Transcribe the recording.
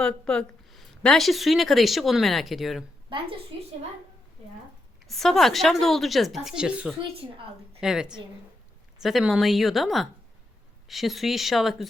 Bak bak. Ben şimdi suyu ne kadar içecek onu merak ediyorum. Bence suyu sever ya. Sabah akşam dolduracağız bittikçe su. Aslında biz su için aldık. Evet. Yani. Zaten mama yiyordu ama. Şimdi suyu inşallah güzel.